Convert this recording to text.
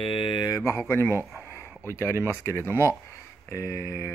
まあ、他にも置いてありますけれども、